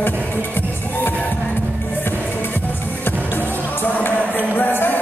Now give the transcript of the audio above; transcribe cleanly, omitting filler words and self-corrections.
Talk about them.